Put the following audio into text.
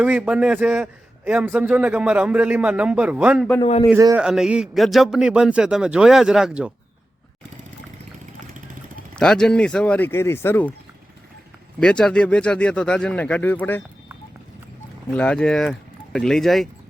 એવી બને છે એમ સમજો ને કે અમારા અમરેલીમાં નંબર 1 બનવાની છે અને એ ગજબની બનશે, તમે જોયા જ રાખજો. તાજણની સવારી કરી શરૂ. બે ચાર દી તો તાજણને કાઢવી પડે, એટલે આજે લઈ જાય.